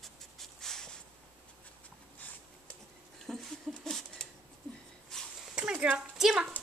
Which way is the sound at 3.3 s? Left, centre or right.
Centre.